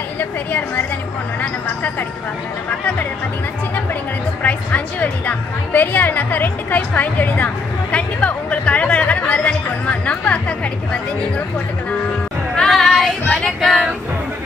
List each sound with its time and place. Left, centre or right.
0.2 s a woman's voice: left
4.4 s a woman's voice: left
12.6 s child singing: centre
13.3 s female singing: centre